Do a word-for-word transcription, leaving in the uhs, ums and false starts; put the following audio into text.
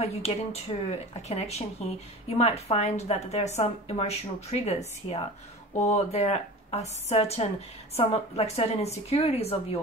You get into a connection here, you might find that there are some emotional triggers here, or there are certain, some like certain insecurities of yours.